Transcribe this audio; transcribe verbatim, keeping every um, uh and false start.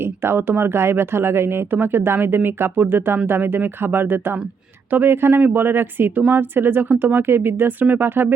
তাও তোমার গায়ে ব্যথা লাগাই নাই। তোমাকে দামি দামি কাপড় দিতাম, দামি দামি খাবার দিতাম। তবে এখানে আমি বলে রাখছি, তোমার ছেলে যখন তোমাকে বৃদ্ধাশ্রমে পাঠাবে।